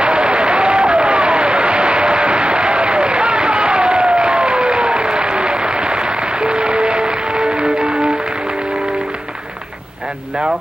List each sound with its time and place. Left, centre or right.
0.0 s applause: right